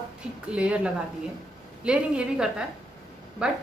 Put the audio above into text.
Thick layer लगा दी है। Layering ये भी करता है, बट।